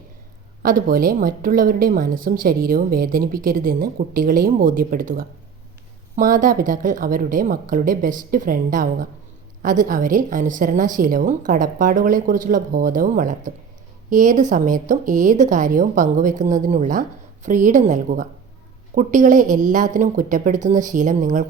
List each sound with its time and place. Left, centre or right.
0.6 s a woman's voice: right